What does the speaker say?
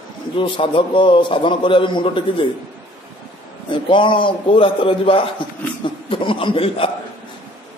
ଯୋଉ ସାଧକ ସାଧନ କରିବା ବି ମୁଣ୍ଡ ଟେକି ଯେ କ'ଣ କୋଉ ରାସ୍ତାରେ ଯିବା, ପ୍ରମାଣ ମିଳିଲା।